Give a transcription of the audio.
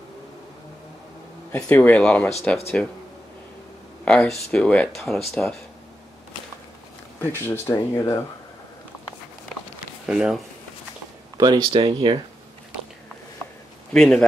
I threw away a lot of my stuff too. I threw away a ton of stuff. Pictures are staying here though. I don't know. Bunny's staying here. Be in Nevada.